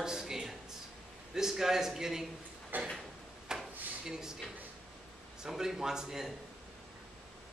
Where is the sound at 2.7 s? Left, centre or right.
Right.